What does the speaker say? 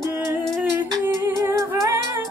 Different.